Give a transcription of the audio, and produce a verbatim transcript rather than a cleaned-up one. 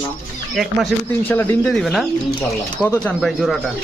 এক মাসের ভিতরে ইনশাল্লাহ ডিম দিয়ে দিবে না? ইনশাল্লাহ। কত চান ভাই জোড়াটা?